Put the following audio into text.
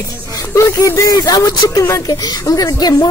Look at this. I'm a chicken nugget. I'm gonna get more.